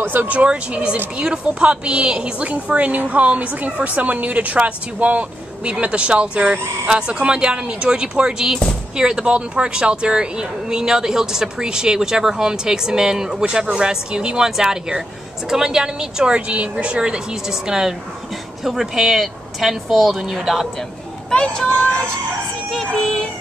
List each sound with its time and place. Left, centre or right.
0.0 s a woman's voice: right; by 20.6 s centre
21.3 s speech: centre
22.7 s speech: centre